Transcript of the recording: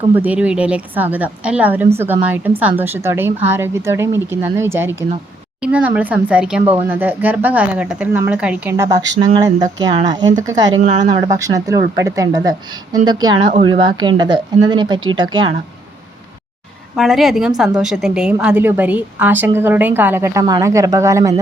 പുതിയൊരു വീഡിയോയിലേക്ക് സ്വാഗതം. എല്ലാവരും സുഖമായിട്ടും സന്തോഷത്തോടെയും ആരോഗ്യത്തോടെയും ഇരിക്കുന്നെന്ന് വിചാരിക്കുന്നു. ഇന്ന് നമ്മൾ സംസാരിക്കാൻ പോകുന്നത് ഗർഭകാലഘട്ടത്തിൽ നമ്മൾ കഴിക്കേണ്ട ഭക്ഷണങ്ങൾ എന്തൊക്കെയാണ്, എന്തൊക്കെ കാര്യങ്ങളാണ് നമ്മുടെ ഭക്ഷണത്തിൽ ഉൾപ്പെടുത്തേണ്ടത്, എന്തൊക്കെയാണ് ഒഴിവാക്കേണ്ടത് എന്നതിനെ പറ്റിയിട്ടൊക്കെയാണ്. വളരെയധികം സന്തോഷത്തിൻ്റെയും അതിലുപരി ആശങ്കകളുടെയും കാലഘട്ടമാണ് ഗർഭകാലമെന്ന്.